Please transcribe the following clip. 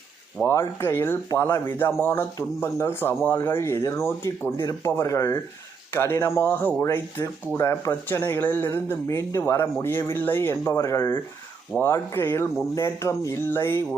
வாழ்க்கையில் பல விதமான துன்பங்கள், சவால்கள் எதிர்நோக்கி கொண்டிருப்பவர்கள், கடினமாக உழைத்து கூட பிரச்சனைகளில் இருந்து மீண்டு வர முடியவில்லை என்பவர்கள், வாழ்க்கையில் முன்னேற்றம் இல்லை.